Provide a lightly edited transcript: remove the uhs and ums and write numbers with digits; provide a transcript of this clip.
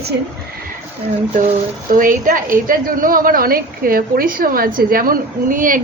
তো তো এইটার জন্য আমার অনেক পরিশ্রম আছে। যেমন উনি।